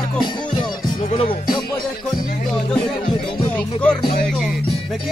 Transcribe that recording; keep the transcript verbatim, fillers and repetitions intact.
Cojudo. Loco, loco. No puedes conmigo, yo soy divino, cornudo. Me